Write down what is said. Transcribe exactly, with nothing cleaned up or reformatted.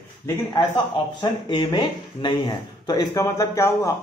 लेकिन ऐसा option A में नहीं है। तो इसका मतलब क्या हुआ?